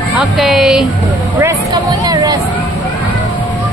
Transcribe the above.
Okay. Rest ka muna, rest.